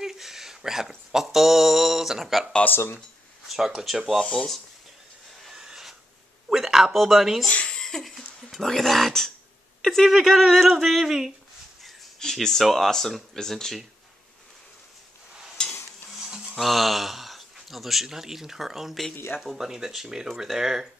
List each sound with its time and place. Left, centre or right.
0.0 s a sound: centre
2.6 s speech: left
3.4 s speech: centre
5.5 s a sound: centre
6.5 s speech: centre
7.4 s a sound: left
7.8 s music: centre
9.8 s a sound: centre
10.0 s speech: centre
11.8 s speech: centre
15.6 s stir: centre
16.5 s speech: centre
19.1 s speech: left
19.4 s speech: centre